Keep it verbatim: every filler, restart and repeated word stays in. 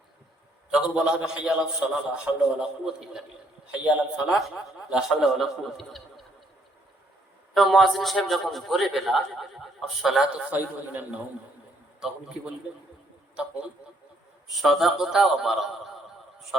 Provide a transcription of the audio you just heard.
যখন বলা হবে হাইয়া আলাস সালাহ লা হাওলা ওয়ালা কুওয়াতা ইল্লা বিল্লাহ, হাইয়া আলাল ফালাহ লা হাওলা ওয়ালা কুওয়াতা ইল্লা বিল্লাহ। এবং মুয়াজ্জিন সাহেব যখন ধরে বেলা as-সালাতু খায়রুম মিনান নাওম, তখন কি বলবে? তখন সাদাকতা ওয়া বারাকতা।